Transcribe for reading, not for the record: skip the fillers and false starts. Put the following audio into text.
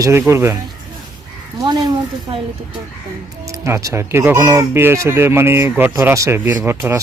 শাদী করবেন? মনের মতো পাইলে তো করতাম। আচ্ছা, কি কখনো বিয়ে সাথে মানে গঠর আসে, বিয়ের গঠর আসে?